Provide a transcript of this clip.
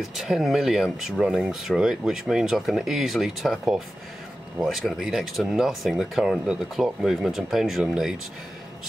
10 milliamps running through it, which means I can easily tap off, well, it's going to be next to nothing, the current that the clock movement and pendulum needs.